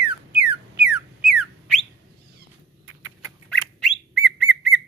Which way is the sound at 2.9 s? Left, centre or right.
Right.